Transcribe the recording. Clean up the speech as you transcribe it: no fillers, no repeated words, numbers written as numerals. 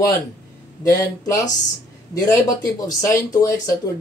1. Then plus derivative of sine 2x, that will